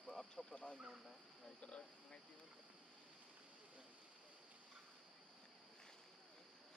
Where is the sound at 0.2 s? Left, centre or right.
Centre.